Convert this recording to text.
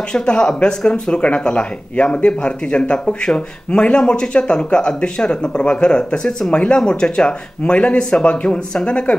साक्षरता हा अभ्यासक्रम सुरू करण्यात आला आहे. यामध्ये भारतीय जनता पक्ष महिला मोर्चाच्या तालुका अध्यक्षा रत्नप्रभा घरत तसेच महिला मोर्चाच्या महिलांनी सहभाग घेऊन संगणका.